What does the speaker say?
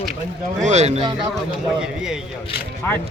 કોઈ નહીં.